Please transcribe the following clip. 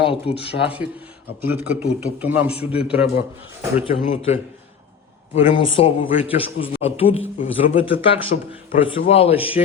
Тут в шафі, а плитка тут. Тобто нам сюди треба протягнути примусову витяжку, а тут зробити так, щоб працювала ще.